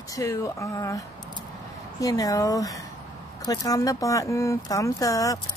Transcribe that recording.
To, you know, click on the button, thumbs up.